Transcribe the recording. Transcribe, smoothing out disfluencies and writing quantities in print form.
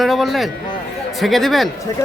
বললেন, ছেঁকে দিবেন?